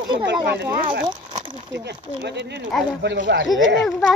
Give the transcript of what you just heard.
लगाते हैं आगे। दीदी मेरे को।